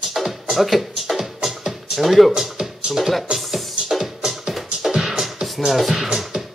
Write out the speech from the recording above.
Okay, here we go. Some claps. Snares even.